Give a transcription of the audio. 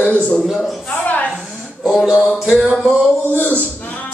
It's enough. All right. Oh Lord, tell Moses.